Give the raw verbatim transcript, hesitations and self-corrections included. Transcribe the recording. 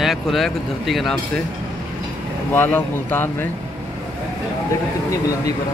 नया खुला है कुछ धरती के नाम से, वाल ऑफ मुल्तान में। देखो कितनी बुलंदी पर है।